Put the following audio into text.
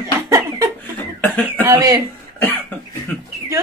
A ver. Yo